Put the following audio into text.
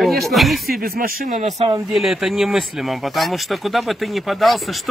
Конечно, миссия без машины на самом деле это немыслимо, потому что куда бы ты ни подался, что